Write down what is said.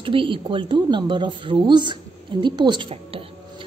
Be equal to number of rows in the post factor.